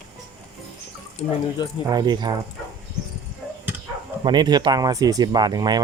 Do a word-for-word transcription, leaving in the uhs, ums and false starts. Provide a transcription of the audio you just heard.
เมนูยอดฮิต อะไรดีครับ วันนี้เธอตังมา สี่สิบ บาทถึงไหม